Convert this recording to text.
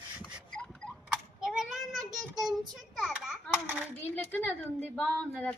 ఎవరైనా గిట్ట ఉంచుతారా? అవును, దీని లెక్కనే అది ఉంది, బాగున్నది.